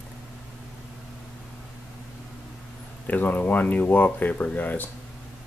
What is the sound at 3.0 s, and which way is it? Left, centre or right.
Speech, left.